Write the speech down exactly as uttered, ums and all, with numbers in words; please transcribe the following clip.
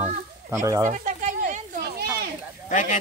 Están regados. Se me está cayendo. Es que